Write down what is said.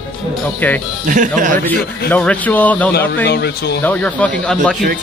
Okay. No ritual, no nothing. No ritual. No, you're fucking unlucky.